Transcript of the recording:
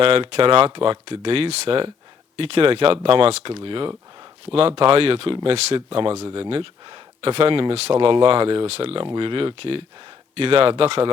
Eğer kerahat vakti değilse iki rekat namaz kılıyor. Buna tahiyyetül mescid namazı denir. Efendimiz sallallahu aleyhi ve sellem buyuruyor ki: İzâ dakhala.